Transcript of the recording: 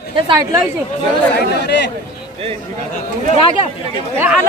हे साईडला जाग्या हे आलं.